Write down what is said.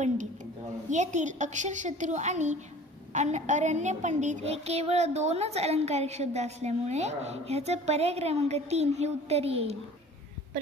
पंडित. येथील अक्षरशत्रू आणि अरण्य पंडित हे केवळ दोनच अलंकारिक शब्द असल्यामुळे ह्याचं पर्याय क्रमांक 3 हे उत्तर येईल.